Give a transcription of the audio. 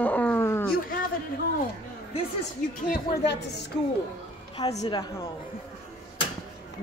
You have it at home. This is, you can't wear that to school. Has it at home.